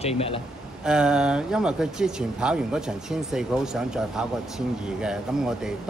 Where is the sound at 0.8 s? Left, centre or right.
Centre.